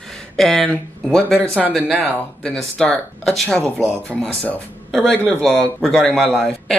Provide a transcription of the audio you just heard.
And what better time than now than to start a travel vlog for myself. A regular vlog regarding my life.